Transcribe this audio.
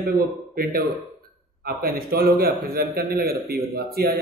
पे वो प्रिंटर आपका इंस्टॉल हो गया, फिर रन करने लगा तो P1 वापसी आ।